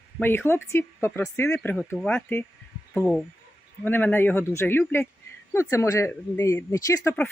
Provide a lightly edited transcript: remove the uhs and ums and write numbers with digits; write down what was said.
Мої хлопці попросили приготувати плов. Вони мене його дуже люблять. Ну, це може не чисто.